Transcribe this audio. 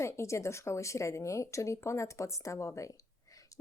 Idzie do szkoły średniej, czyli ponadpodstawowej.